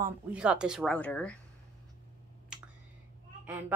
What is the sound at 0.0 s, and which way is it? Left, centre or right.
Speech, centre.